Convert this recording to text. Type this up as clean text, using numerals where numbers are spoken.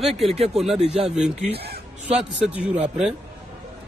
Avec quelqu'un qu'on a déjà vaincu, soit 7 jours après.